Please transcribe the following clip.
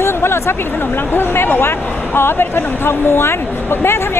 ึ้งเพราะเราชอบกินขนมรังผึ้งแม่บอกว่าอ๋อเป็นขนมทองม้วนบอกแม่ทำ